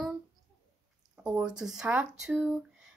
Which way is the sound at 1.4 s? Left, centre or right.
Centre.